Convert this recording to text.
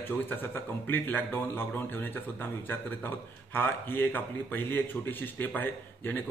24 तासाचा complete lockdown ठेवण्याचा सुद्धा आम्ही विचार करीत आहोत. ही एक आपली पहिली एक छोटीशी स्टेप आहे, जेणेकरून.